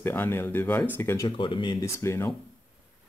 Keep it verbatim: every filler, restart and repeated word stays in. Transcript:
The handheld device. You can check out the main display now.